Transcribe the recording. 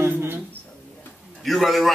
You running around.